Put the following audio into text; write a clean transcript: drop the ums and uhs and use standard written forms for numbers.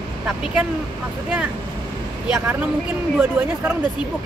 Tapi kan maksudnya ya karena mungkin dua-duanya sekarang udah sibuk.